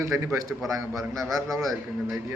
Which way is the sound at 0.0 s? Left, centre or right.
Right.